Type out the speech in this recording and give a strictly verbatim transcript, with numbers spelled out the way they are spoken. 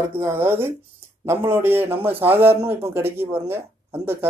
தான். அதாவது நம்மளுடைய நம்ம சாதாரணமாக இப்போ கிடைக்கி பாருங்க, அந்த.